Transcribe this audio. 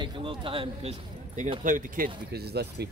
Take a little time because they're gonna play with the kids because there's less people.